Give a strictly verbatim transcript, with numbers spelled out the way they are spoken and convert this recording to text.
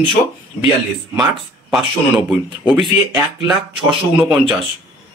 তিনশো বিয়াল্লিশ, মার্কস পাঁচশো উননব্বই। ওবিসি এক লাখ ছশো উনপঞ্চাশ।